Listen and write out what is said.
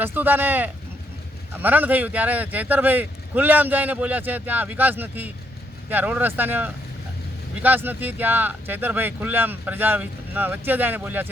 પ્રસ્તુતાને મરણ થયું ત્યારે ચૈતરભાઈ ખુલ્લેઆમ જઈને બોલ્યા છે, ત્યાં વિકાસ નથી, ત્યાં રોડ રસ્તાને વિકાસ નથી. ત્યાં ચૈતરભાઈ ખુલ્લેઆમ પ્રજાના વચ્ચે જઈને બોલ્યા છે.